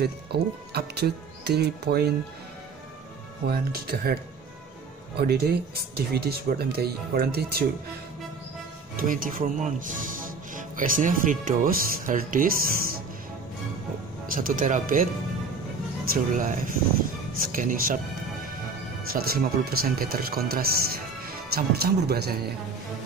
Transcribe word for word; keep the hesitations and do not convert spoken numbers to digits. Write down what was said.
O up to three point one gigahertz. O D D D V D support M T I, warranty to twenty-four months. O S-nya FreeDOS, hard disk satu terabyte, True Life, scanning sharp seratus lima puluh persen better contrast. Campur-campur bahasanya.